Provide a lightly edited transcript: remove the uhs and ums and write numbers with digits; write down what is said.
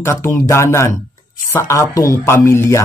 Katungdanan sa atong pamilya.